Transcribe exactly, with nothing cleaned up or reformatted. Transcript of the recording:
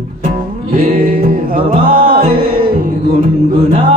ये हवाएं गुनगुना।